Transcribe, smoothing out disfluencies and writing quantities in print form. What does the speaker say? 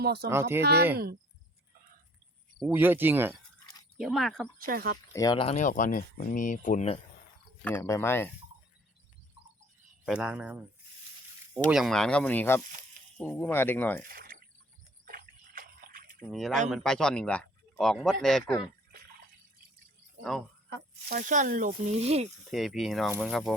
เหมาะสมครับ เอาเท ท่าน อู้เยอะจริงอ่ะ เยอะมากครับ ใช่ครับ เดี๋ยวล้างนี่ออกก่อนเนี่ย มันมีฝุ่นน่ะ เนี่ยใบไม้ ไปล้างน้ำโอ้อย่างหมานครับวันนี้ครับอู้มาเด็กหน่อย มีล้างเหมือนปลาช่อนอีกล่ะ ออกหมดเลยกุ้ง เอา ครับปลาช่อนหลบหนี เทพี่น้องเบิ่งครับผม